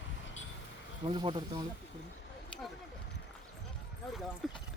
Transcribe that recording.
നമുക്ക് ഫോട്ടോ എടുക്കാം.